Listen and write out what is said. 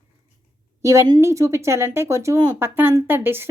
ఇవన్నీ చూపించాలంటే కొంచెం పక్కనంతా.